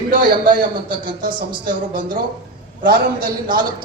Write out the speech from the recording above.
Indo MIM ಅಂತಕ್ಕಂಥ ಸಂಸ್ಥೆಯವರು ಬಂದರು. ಪ್ರಾರಂಭದಲ್ಲಿ 4.